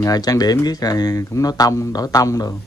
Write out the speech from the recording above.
Nghề trang điểm riết rồi cũng nói tông, đổi tông rồi.